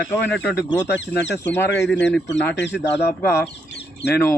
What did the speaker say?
రకమైనటువంటి గ్రోత్ వచ్చిందంటే సుమారుగా ఇది నేను ఇప్పుడు నాటేసి దాదాపుగా నేను